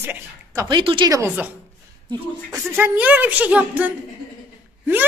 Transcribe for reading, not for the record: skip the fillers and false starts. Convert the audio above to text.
Kafayı Tuğçe ile bozdu. Kızım sen niye öyle bir şey yaptın? Niye?